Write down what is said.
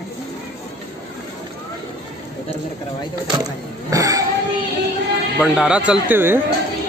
भंडारा चलते हुए।